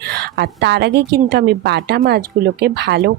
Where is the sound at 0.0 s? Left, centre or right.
Right.